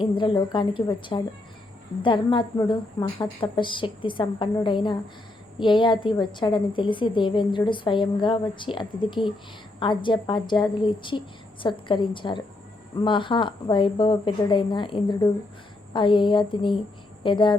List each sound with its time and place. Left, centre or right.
0.0 s a woman's voice: left